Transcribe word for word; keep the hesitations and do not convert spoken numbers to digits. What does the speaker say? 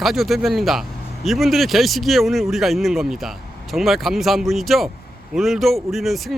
가져도 됩니다. 이분들이 계시기에 오늘 우리가 있는 겁니다. 정말 감사한 분이죠. 오늘도 우리는 승.